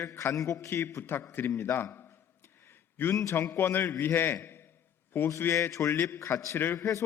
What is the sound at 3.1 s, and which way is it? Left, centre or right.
Speech, left.